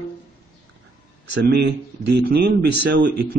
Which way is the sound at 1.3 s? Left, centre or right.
Right.